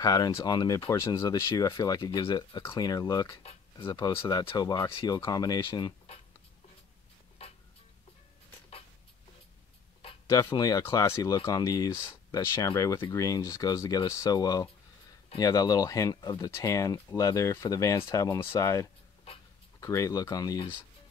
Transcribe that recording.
Patterns on the mid portions of the shoe, I feel like it gives it a cleaner look as opposed to that toe box heel combination. Definitely a classy look on these. That chambray with the green just goes together so well. You have that little hint of the tan leather for the Vans tab on the side. Great look on these.